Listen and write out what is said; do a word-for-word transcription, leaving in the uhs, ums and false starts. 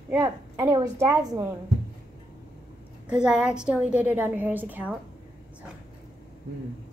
Yep, and it was Dad's name. Because I accidentally did it under his account. So. Hmm.